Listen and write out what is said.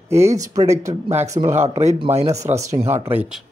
Age predicted maximal heart rate minus resting heart rate.